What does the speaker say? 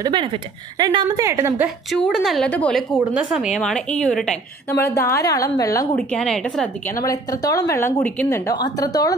ഒരു ബെനിഫിറ്റ്. രണ്ടാമത്തെ ആയിട്ട് നമുക്ക് ചൂട് നല്ലതുപോലെ കൂടുന്ന സമയമാണ് ഈ ഒരു ടൈം. നമ്മൾ ധാരാളം വെള്ളം കുടിക്കാനായിട്ട് ശ്രദ്ധിക്കുക. നമ്മൾ എത്രത്തോളം വെള്ളം കുടിക്കുന്നുണ്ടോ അത്രത്തോളം